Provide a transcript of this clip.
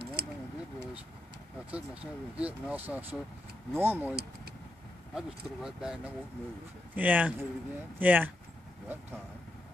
One thing I did was I took my snare and hit, and also, so normally I just put it right back and it won't move. Yeah. And hit it again. Yeah. That time.